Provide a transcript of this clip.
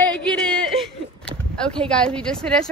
Get it. Okay guys, we just finished.